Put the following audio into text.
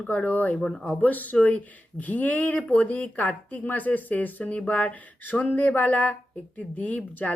করো এবং অবশ্যই ঘিয়ের প্রদীপ কার্তিক মাসের শেষ শনিবার সন্ধেবেলা একটি দীপ।